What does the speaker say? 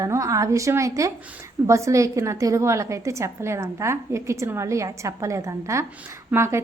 ఆ విషయం అయితే బస్సులో ఎక్కిన తెలుగు వాళ్ళకైతే చెప్పలేదంట, ఎక్కించిన వాళ్ళు చెప్పలేదంట. మాకైతే.